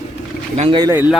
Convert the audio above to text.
இலங்கையில் எல்லா